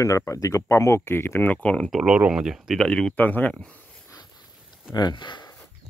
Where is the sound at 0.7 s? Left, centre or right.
Left.